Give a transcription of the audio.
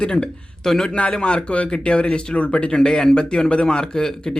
94 mark കിട്ടിയവർ ലിസ്റ്റിൽ ഉൾപ്പെട്ടിട്ടുണ്ട്. 89 mark കിട്ടി.